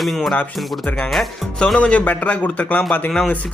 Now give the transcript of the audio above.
ஒரு ஆப்ஷன் கொடுத்துருக்காங்க. ஸோ இன்னும் கொஞ்சம் பெட்டராக கொடுத்துருக்கலாம். பார்த்தீங்கன்னா அவங்க 6.